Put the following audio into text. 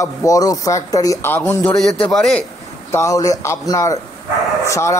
বড় ফ্যাক্টরি আগুন ধরে যেতে পারে, তাহলে আপনার সারা।